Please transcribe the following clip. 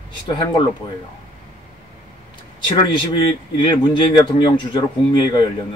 시도한 걸로 보여요. 7월 21일 문재인 대통령 주재로 국무회의가 열렸는데.